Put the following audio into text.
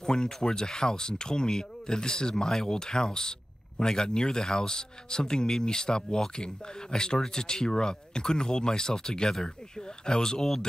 Pointed towards a house and told me that this is my old house. When I got near the house, something made me stop walking. I started to tear up and couldn't hold myself together. I was old.